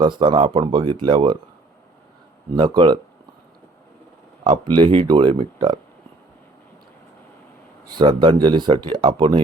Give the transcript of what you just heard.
असताना आपण बघितल्यावर नकळत आपलेही डोळे मिटतात. श्रद्धांजलीसाठी आपणही.